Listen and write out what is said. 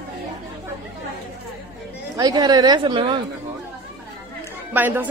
Hay que regrese mejor. Va, entonces.